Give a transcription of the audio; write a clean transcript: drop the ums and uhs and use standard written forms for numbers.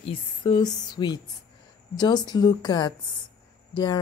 Is so sweet. Just look at. There.